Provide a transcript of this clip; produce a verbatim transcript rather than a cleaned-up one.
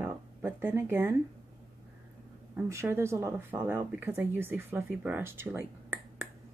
But then again, I'm sure there's a lot of fallout because I use a fluffy brush to like.